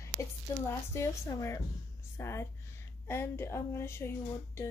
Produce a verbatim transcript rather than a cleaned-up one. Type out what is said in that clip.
It's the last day of summer, sad, and I'm gonna show you what the